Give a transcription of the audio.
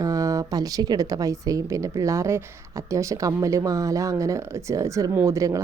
പലിശയ്ക്കെടുത്ത പൈസയും പിന്നെ പിള്ളേരുടെ അത്യാവശ്യം കമ്മൽ, മാല, അങ്ങനെ ചെറിയ മോതിരങ്ങൾ.